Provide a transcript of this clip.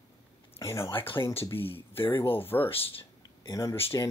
You know, I claim to be very well versed in understanding.